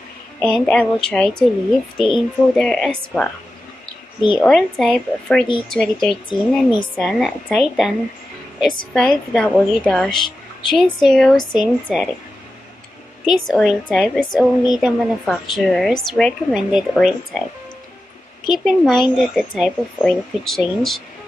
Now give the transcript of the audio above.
And I will try to leave the info there as well. The oil type for the 2013 Nissan Titan is 5W-30 synthetic. This oil type is only the manufacturer's recommended oil type. Keep in mind that the type of oil could change.